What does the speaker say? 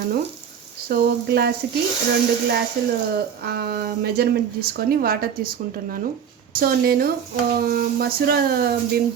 So ఒక గ్లాసుకి 2 గ్లాసులు measurement తీసుకొని వాటర్ తీసుకుంటున్నాను. సో నేను మసూర బియ్యం.